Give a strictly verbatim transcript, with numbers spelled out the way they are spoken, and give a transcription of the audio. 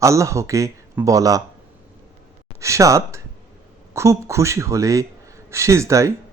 আল্লাহকে বলা। সাত, খুব খুশি হলে সিজদায়।